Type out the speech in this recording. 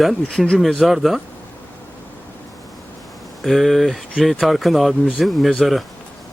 Üçüncü mezar da Cüneyt Arkın abimizin mezarı.